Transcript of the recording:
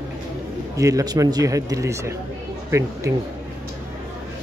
ये लक्ष्मण जी है दिल्ली से पेंटिंग।